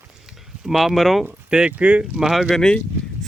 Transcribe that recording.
மாமரம், தேக்கு, மகாகனி,